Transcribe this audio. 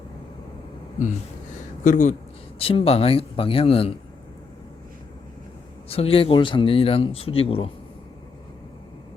그리고 침 방향은 슬개골 상연이랑 수직으로.